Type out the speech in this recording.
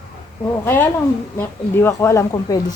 Oo, kaya lang, hindi ako alam kung pwede.